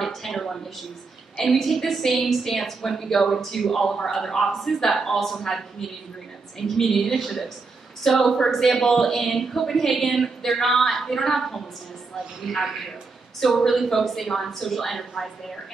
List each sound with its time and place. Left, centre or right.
0.0 s a woman's voice: centre